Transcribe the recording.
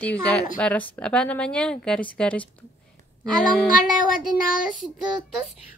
Baris apa namanya? Garis-garis. Kalau nggak lewatin alas itu terus.